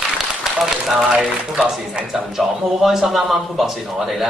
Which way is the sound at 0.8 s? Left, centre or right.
Centre.